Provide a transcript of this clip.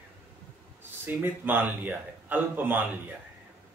सीमित मान लिया है, अल्प मान लिया है।